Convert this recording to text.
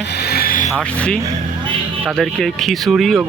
আসছি, তাদেরকে খিচুড়ি ও।